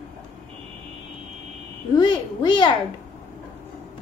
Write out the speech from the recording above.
Weird.